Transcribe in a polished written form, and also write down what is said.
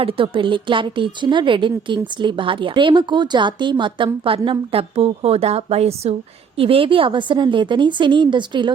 వాడితో పెళ్లి క్లారిటీ ఇచ్చిన రెడిన్ కింగ్స్లీ భార్య. ప్రేమకు జాతి, మతం, వర్ణం, డబ్బు, హోదా, వయస్సు ఇవేవీ అవసరం లేదని సినీ ఇండస్ట్రీలో